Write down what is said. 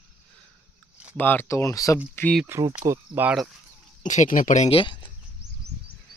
बाहर तोड़ सभी फ्रूट को बाहर फेंकने पड़ेंगे।